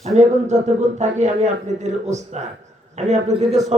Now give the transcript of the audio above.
আমি এখন যতক্ষণ থাকি আমি আপনাদের ওস্তাদ, আমি আপনাদেরকে।